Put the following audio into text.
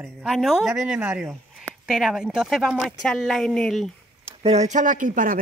Ah, ¿no? Ya viene Mario. Espera, entonces vamos a echarla en el... Pero échala aquí para ver.